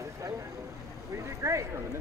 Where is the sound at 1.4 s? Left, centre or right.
Right.